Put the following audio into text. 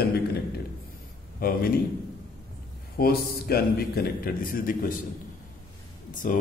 Can be connected? How many hosts can be connected? This is the question. So